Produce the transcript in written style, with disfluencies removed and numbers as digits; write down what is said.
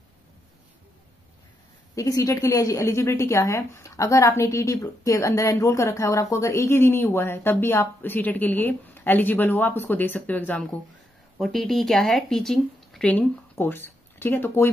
देखिए सीटेट के लिए एलिजिबिलिटी क्या है, अगर आपने टीईटी के अंदर एनरोल कर रखा है और आपको अगर एक ही दिन ही हुआ है तब भी आप सीटेट के लिए एलिजिबल हो, आप उसको दे सकते हो एग्जाम को। और टीटीई क्या है, teaching training course, ठीक है। तो कोई